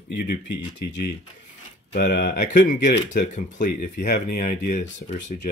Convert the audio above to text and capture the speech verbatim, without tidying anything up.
You do P E T G. But uh, I couldn't get it to complete. If you have any ideas or suggestions.